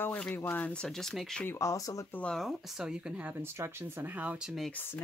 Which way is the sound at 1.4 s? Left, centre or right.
Centre.